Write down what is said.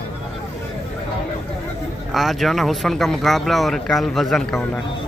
आज जो है ना हुस्न का मुकाबला और कल वज़न का होना है।